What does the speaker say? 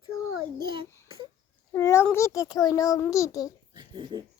লঙ্গিতে থই লঙ্গিতে।